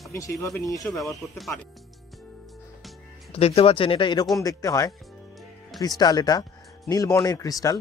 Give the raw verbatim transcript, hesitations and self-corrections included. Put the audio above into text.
আপনি সেইভাবে নিয়ে এসেও ব্যবহার করতে পারেন। তো দেখতে পাচ্ছেন এটা এরকম দেখতে হয় ক্রিস্টাল, এটা নীল বর্ণের ক্রিস্টাল।